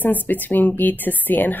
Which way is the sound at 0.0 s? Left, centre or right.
Left.